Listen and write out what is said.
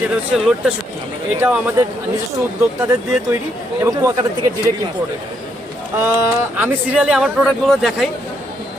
এটা হচ্ছে লোট্টা শুটকি, এটাও আমাদের নিজস্ব উদ্যোক্তাদের দিয়ে তৈরি এবং কুয়াকাটা থেকে ডিরেক্ট ইম্পোর্টেড। আমি সিরিয়ালি আমার প্রোডাক্টগুলো দেখাই।